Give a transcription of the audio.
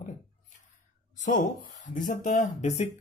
Okay, so these are the basic